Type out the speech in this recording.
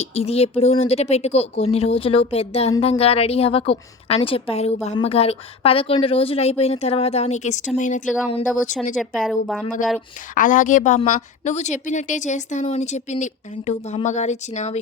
ఇది ఎప్పుడూ నుదుట పెట్టుకో, కొన్ని రోజులు పెద్ద అందంగా రెడీ అవ్వకు అని చెప్పారు బామ్మగారు. 11 రోజులు అయిపోయిన తర్వాత నీకు ఇష్టమైనట్లుగా ఉండవచ్చు అని చెప్పారు బామ్మగారు. అలాగే బామ్మ, నువ్వు చెప్పినట్టే చేస్తాను అని చెప్పింది అంటూ బామ్మగారు ఇచ్చిన.